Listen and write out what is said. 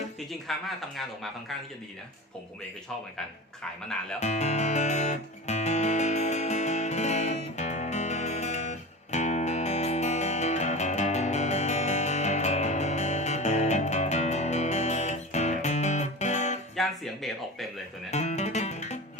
จริงๆ Kharma ทำงานออกมาค่อนข้างที่จะดีนะ ผมเองก็ชอบเหมือนกัน ขายมานานแล้ว ย่านเสียงเบสออกเต็มเลยตัวเนี้ย